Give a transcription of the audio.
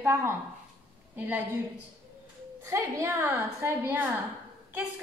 Parents et l'adulte. Très bien, très bien. Qu'est-ce